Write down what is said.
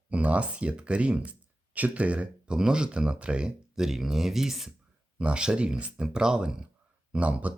У нас є така рівність. 4 помножити на 3 дорівнює 8. Наша рівність неправильна. Нам потрібно.